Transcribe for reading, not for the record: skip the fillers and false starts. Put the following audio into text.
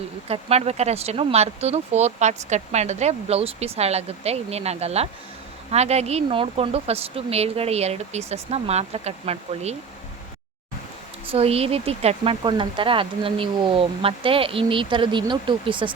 Cut ಮಾಡ್ಬೇಕಾದ್ರೆ ಅಷ್ಟೇ, ಮರ್ತೂ 4 parts cut ಮಾಡಿದ್ರೆ ಬ್ಲೌಸ್ ಪೀಸ್ ಹಾಳಾಗುತ್ತೆ, ಇನ್ನೇನಾಗಲ್ಲ. ಹಾಗಾಗಿ ನೋಡಿಕೊಂಡು ಫಸ್ಟು ಮೇಲ್ಗಡೆ 2 ಪೀಸಸ್ನ ಮಾತ್ರ ಕಟ್ ಮಾಡ್ಕೊಳ್ಳಿ. ಸೊ ಈ ರೀತಿ ಕಟ್ ಮಾಡ್ಕೊಂಡ ನಂತರ ಅದನ್ನು ನೀವು ಮತ್ತೆ ಇನ್ನು ಈ ಥರದ್ದು ಇನ್ನೂ 2 ಪೀಸಸ್.